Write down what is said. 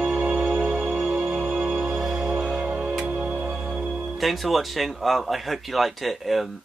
Thanks for watching. I hope you liked it.